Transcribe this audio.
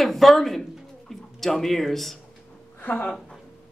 Vermin! You dumb ears. Haha.